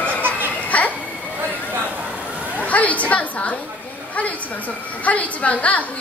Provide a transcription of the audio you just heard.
はい、春一番さん、春一番、そう、春一番が冬。